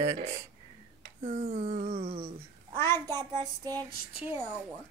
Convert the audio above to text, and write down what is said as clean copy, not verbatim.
Ooh. I've got the stench too.